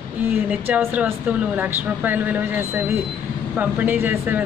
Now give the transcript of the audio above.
ఈ నిత్యావసర వస్తువులు 1,00,000 రూపాయలు విలువ చేసేవి పంపిణీ చేసే.